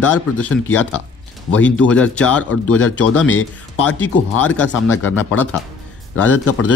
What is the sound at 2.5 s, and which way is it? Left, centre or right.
Speech, left.